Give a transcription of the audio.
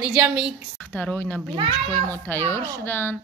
Иҷа микс. Духтаро, ина блинчикои мо тайёр шуданд.